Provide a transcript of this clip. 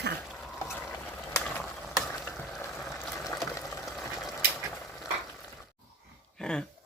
ค่ะ ค่ะ